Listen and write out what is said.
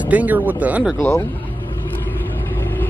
Stinger with the underglow.